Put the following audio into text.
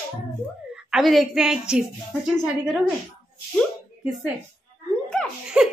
अभी देखते हैं एक चीज, सचिन शादी करोगे? किससे?